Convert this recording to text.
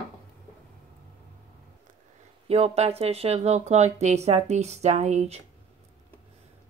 Your batter should look like this at this stage.